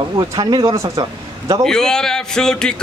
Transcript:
ऊ छानबिन गर्न सक्छ। जब You are absolutely.